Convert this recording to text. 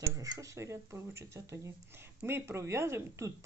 Це вже шостий ряд вийде тоді. Ми пров'язуємо тут.